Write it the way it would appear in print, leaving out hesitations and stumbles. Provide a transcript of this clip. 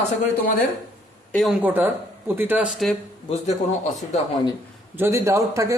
আশা করি তোমাদের এই অঙ্কটার প্রতিটা স্টেপ বুঝতে কোনো অসুবিধা হয়নি। যদি ডাউট থাকে।